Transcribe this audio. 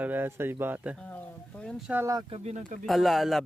सही बात है। हाँ, तो इंशाल्लाह कभी ना कभी। अल्लाह अल्लाह।